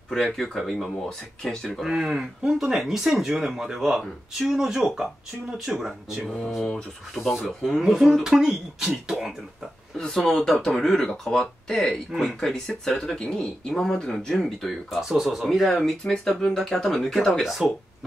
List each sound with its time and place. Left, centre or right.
0.1 s speech: centre
1.9 s speech: centre
6.2 s speech: centre
7.2 s speech: centre
7.4 s speech: centre
7.9 s speech: centre
9.9 s speech: centre
12.1 s speech: centre
12.4 s speech: centre
14.9 s speech: centre
16.0 s speech: centre
17.3 s speech: centre